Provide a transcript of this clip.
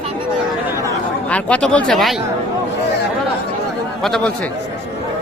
আর কত বলছে ভাই? কত বলছে?